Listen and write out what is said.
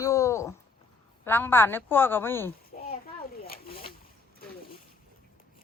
อยู่หลังบ้านในครัวก็มี แก่ข้าวเดียวนะ